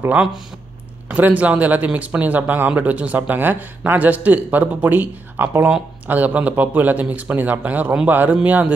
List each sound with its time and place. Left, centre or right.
0.1 s speech: centre